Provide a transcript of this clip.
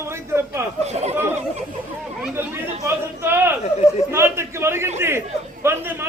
உரைத்திருப்பா. உங்கள் மீது பாசத்தால் நாட்டுக்கு வருகின்றேன். வந்து.